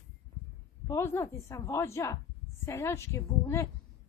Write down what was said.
Poznati sam vođa seljačke bune.